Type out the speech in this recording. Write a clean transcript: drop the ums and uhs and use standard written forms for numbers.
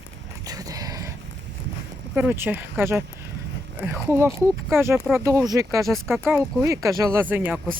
Туди. Коротше, каже, хула-хуп, каже, продовжуй, каже, скакалку і, каже, лазеняку.